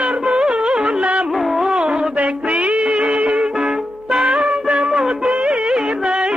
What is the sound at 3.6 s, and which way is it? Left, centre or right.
Music, centre.